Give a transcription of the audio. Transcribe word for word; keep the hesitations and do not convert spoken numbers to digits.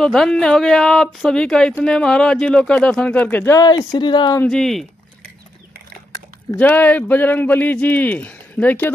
तो धन्य हो गया आप सभी का इतने महाराज जी लोग का दर्शन करके। जय श्री राम जी, जय बजरंग बली जी। देखिए।